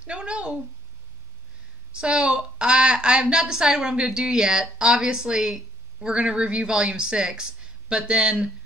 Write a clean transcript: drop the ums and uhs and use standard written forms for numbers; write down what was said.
No, no. So I have not decided what I'm going to do yet. Obviously, we're going to review Volume 6, but then